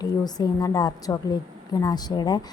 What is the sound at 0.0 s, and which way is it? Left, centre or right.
A woman's voice, centre.